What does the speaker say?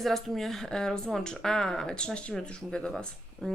Zaraz tu mnie rozłączy. A, 13 minut już mówię do Was.